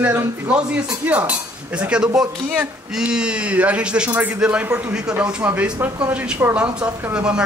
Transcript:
Era igualzinho esse aqui, ó. Esse aqui é do Boquinha e a gente deixou o narguilé dele lá em Porto Rico da última vez, pra quando a gente for lá não precisar ficar levando.